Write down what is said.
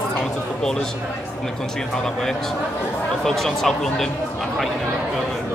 Talented footballers in the country and how that works. But focus on South London and Huyton and Liverpool and